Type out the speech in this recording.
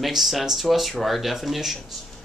Makes sense to us through our definitions.